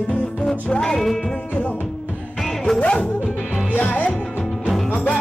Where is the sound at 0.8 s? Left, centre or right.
Centre.